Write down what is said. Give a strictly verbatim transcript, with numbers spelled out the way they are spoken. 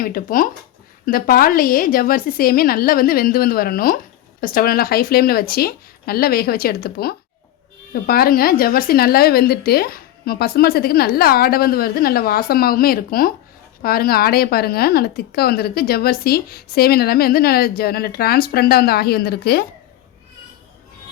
விட்டுப்போம். இந்த பால்லையே ஜவ்வரிசி சேமியா நல்லா வந்து வெந்து வந்து வரணும். இப்போ ஸ்டவ் நல்லா ஹை ஃப்ளேமில் வச்சு நல்லா வேக வச்சு எடுத்துப்போம். இப்போ பாருங்கள், ஜவ்வரிசி நல்லாவே வெந்துட்டு நம்ம பசும்பால் சேர்த்துக்கு நல்லா ஆடை வந்து வருது. நல்லா வாசமாகவுமே இருக்கும். பாருங்கள், ஆடையை பாருங்கள், நல்லா திக்காக வந்திருக்கு. ஜவ்வரிசி சேமியா எல்லாமே வந்து நல்லா ஜ நல்லா டிரான்ஸ்பரண்ட்டாக வந்து ஆகி வந்திருக்கு.